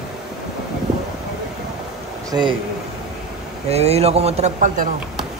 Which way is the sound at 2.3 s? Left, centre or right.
Centre.